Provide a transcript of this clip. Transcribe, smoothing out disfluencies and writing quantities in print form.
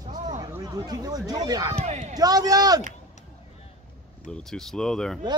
Jovian! Jovian! A little too slow there.